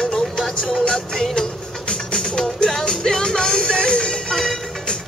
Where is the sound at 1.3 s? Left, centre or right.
Left.